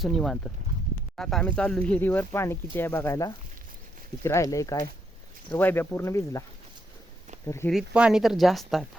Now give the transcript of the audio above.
निवांत. आता आम्ही चाललो हिरीवर, पाणी किती आहे बघायला, किती राहिलंय काय. तर वैभ्या पूर्ण भिजला. तर हिरीत पाणी तर जास्त आहे.